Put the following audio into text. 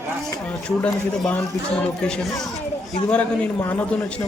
చూడడానికి అయితే బాగా అనిపించింది లొకేషన్. ఇదివరకు నేను మా అన్నతో వచ్చిన.